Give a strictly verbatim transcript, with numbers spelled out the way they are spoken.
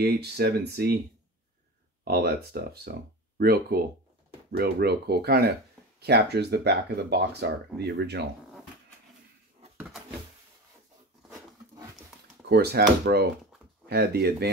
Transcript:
H seven C, all that stuff. So real cool, real, real cool. Kind of captures the back of the box art, the original. Of course, Hasbro had the advantage.